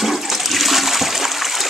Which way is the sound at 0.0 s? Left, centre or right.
Centre.